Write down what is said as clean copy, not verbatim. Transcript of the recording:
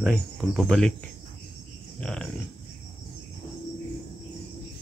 Ay, pagbabalik. Yan.